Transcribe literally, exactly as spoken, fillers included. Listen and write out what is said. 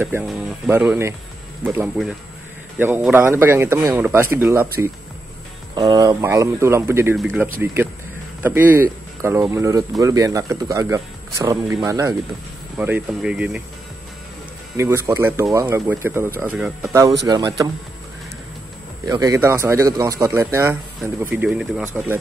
Yang baru nih buat lampunya. Ya kekurangannya pakai yang hitam yang udah pasti gelap sih. Kalau malam itu lampu jadi lebih gelap sedikit. Tapi kalau menurut gue lebih enak itu agak serem gimana gitu, warna hitam kayak gini. Ini gue skotlet doang, nggak gue cat atau segala, atau segala macem. Ya oke, kita langsung aja ke tukang skotletnya. Nanti gue video ini tukang skotlet.